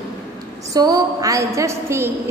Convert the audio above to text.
So I just think.